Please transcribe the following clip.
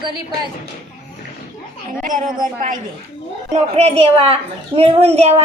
गली पाहिजे. घरोघर पाहिजे, नोकऱ्या द्यावा, मिळवून द्यावा.